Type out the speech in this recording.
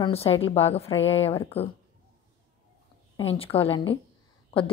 రెండు సైడ్లు బాగా ఫ్రై అయ్యే వరకు వేయించుకోవాలండి. కొద్ది.